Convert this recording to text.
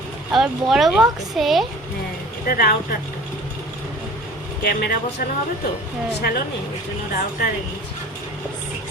আবার বড় বক্সে। হ্যাঁ, এটা রাউটারটা, ক্যামেরা বসানো হবে তো স্যালনে, ওই জন্য রাউটার এনেছি।